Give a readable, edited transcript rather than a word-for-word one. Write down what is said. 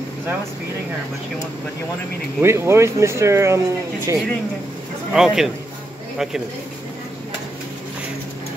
Because I was feeding her, but he wanted me to eat. Where is Mr. He's feeding. He's feeding. Okay. Okay.